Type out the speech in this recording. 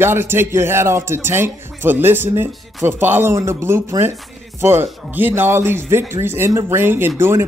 Got to take your hat off to Tank for listening, for following the blueprint, for getting all these victories in the ring and doing it.